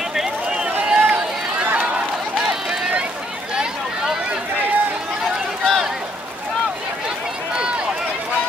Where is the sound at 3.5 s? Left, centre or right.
Centre.